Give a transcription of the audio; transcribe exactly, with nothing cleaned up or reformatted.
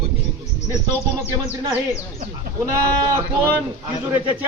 नुसतं उपमुख्यमंत्री नाही, पुन्हा कोण तिजुरेच्या.